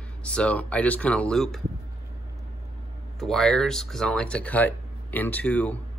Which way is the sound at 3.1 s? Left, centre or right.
Centre.